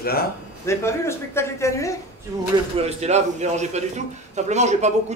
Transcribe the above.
Là. Vous n'avez pas vu, le spectacle était annulé? Si vous voulez, vous pouvez rester là, vous ne me dérangez pas du tout. Simplement, j'ai pas beaucoup